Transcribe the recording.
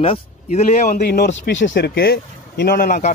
இதுலேயே வந்து இன்னொரு ஸ்பீஷஸ் இருக்குது. இன்னொன்று நான்.